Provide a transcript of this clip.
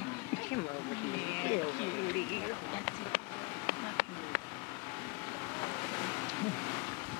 Come over here. Cutie. That's it.